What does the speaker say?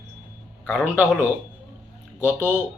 কারণটা হলো, গত